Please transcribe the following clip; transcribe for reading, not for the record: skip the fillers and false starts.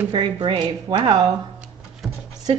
Very brave. Wow.